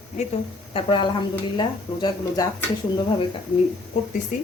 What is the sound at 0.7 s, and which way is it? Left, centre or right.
Speech, left.